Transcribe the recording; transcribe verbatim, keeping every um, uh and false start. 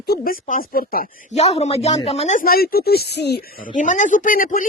Тут без паспорта. Я громадянка, Ні. мене знають тут усі. Хорошо. І мене зупине поліція.